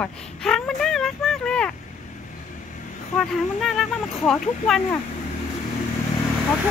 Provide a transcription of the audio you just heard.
หางมันน่ารักมากเลยอะ ขอดหางมันน่ารักมากมันขอทุกวันค่ะ ขอทุก